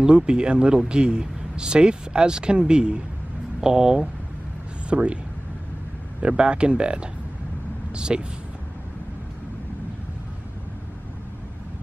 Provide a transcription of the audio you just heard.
Loopy and Little Gee, safe as can be, all three. They're back in bed. Safe.